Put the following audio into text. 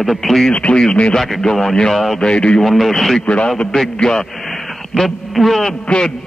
The Please Please Me's. I could go on, you know, all day. Do you want to know a secret? All the big, the real good.